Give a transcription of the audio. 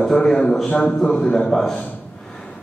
En los Altos de La Paz.